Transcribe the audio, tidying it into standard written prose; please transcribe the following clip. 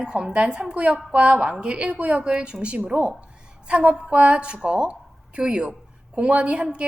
검단 3구역과 왕길 1구역을 중심으로 상업과 주거, 교육, 공원이 함께